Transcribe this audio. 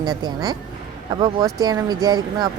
മുന്നത്തെയാണ്. അപ്പോൾ പോസ്റ്റ് ചെയ്യണം വിചാരിക്കുന്നു. അപ്പോൾ.